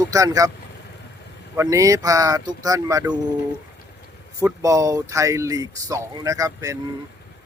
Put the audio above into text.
ทุกท่านครับ วันนี้พาทุกท่านมาดู ฟุตบอลไทยลีก 2 นะครับ เป็น